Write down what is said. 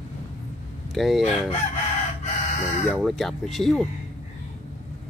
Cái mồm dâu nó chập một xíu.